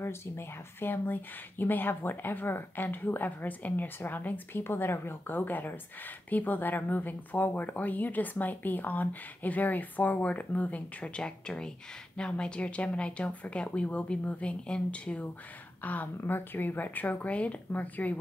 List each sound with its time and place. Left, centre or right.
0.0 s speech: left